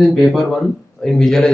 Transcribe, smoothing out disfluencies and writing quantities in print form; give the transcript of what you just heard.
In paper 1 in visualization.